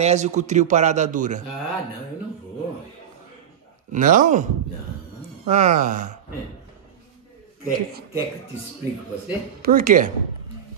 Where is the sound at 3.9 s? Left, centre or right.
Right.